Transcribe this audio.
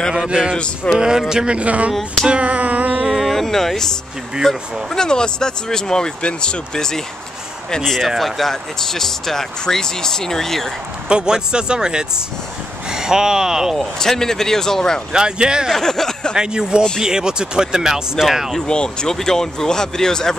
Have our pages. And give me some. Yeah, nice. You're beautiful. But nonetheless, that's the reason why we've been so busy and stuff like that. It's just crazy senior year. But once the summer hits, oh, 10-minute videos all around. Yeah. And you won't be able to put the mouse down. No, you won't. You'll be going. We'll have videos every